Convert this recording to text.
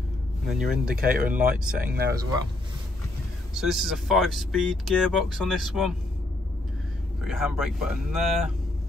And then your indicator and light setting there as well. So this is a 5-speed gearbox on this one. Got your handbrake button there.